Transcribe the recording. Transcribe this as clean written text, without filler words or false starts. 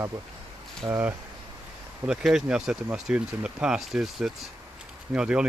But what occasionally I've said to my students in the past is that, you know, the only